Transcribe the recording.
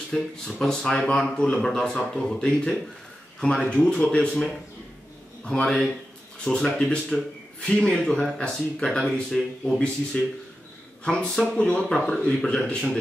थे, सरपंच साहिबान तो लंबरदार साहब तो होते ही थे, हमारे यूथ होते उसमें, हमारे social activist, female जो है एससी कैटेगरी से, ओबीसी से, हम सबको जो है प्रॉपर रिप्रेजेंटेशन।